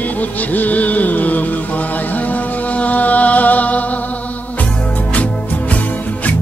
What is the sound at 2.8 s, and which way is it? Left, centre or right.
Music, left.